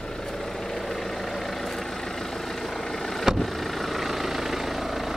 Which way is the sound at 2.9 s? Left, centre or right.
Centre.